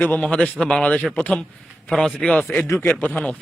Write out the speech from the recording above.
উপমহাদেশ তথা বাংলাদেশের প্রথম ফার্মাসিউটিক্যালস এডুকের প্রধান।